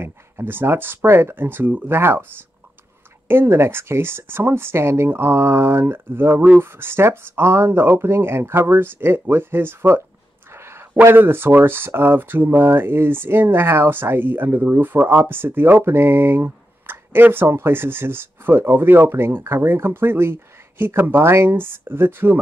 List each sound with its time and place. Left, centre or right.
0.0 s speech: right
10.5 s a sound: right
11.1 s speech: right